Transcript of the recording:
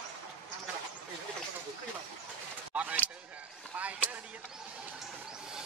អត់ឲ្យទៅបាយទៅទៀត។